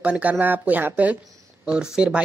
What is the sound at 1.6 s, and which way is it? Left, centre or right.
Speech, centre.